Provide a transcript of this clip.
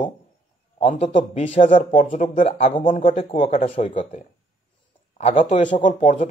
অন্তত 20,000 পর্যটকদের আগমন ঘটে কুয়াকাটা সৈকতে। আগত এ সকল পর্যটক।